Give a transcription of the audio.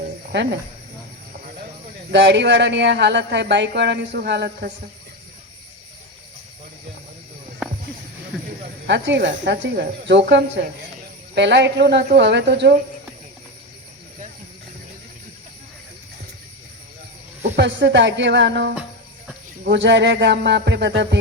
હે ને? ગાડીવાળાની આ હાલત થાય, બાઇક વાળાની શું હાલત થશે? સાચી વાત, સાચી વાત. જોખમ છે. પેલા એટલું નહોતું, હવે તો જો. ઉપસ્થિત આગેવાનો, ગોઝારિયા ગામમાં આપણે બધા.